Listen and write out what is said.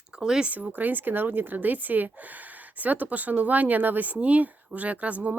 Колись в українській народній традиції свято пошанування навесні, вже якраз в момент.